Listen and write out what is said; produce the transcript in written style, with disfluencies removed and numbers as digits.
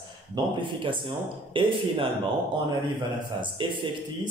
d'amplification et finalement on arrive à la phase effective.